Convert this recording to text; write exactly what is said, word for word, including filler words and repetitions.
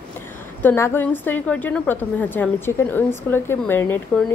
তো নাগা উইংস তৈরি করার জন্য প্রথমে হচ্ছে আমি চিকেন উইংসগুলোকে ম্যারিনেট করে।